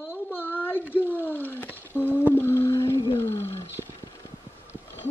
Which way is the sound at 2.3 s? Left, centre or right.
Left.